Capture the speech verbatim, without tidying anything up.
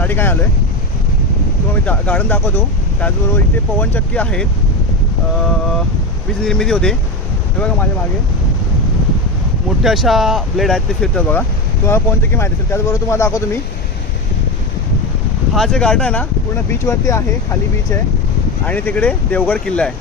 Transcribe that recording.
ठिकाणी आलो आहे. तुम्हाला मी गार्डन दाखवतो. त्याचबरोबर इथे पवनचक्की आहेत, अं, वीज निर्मिती होते. हे बघा, माझ्या मागे मोठ्या अशा ब्लेड आहेत, ते फिरतात बघा. तुम्हाला पवनचक्की माहिती असेल. त्याचबरोबर तुम्हाला दाखवतो मी, हा जे गार्डन आहे ना, पूर्ण बीचवरती आहे. खाली बीच आहे आणि तिकडे देवगड किल्ला आहे.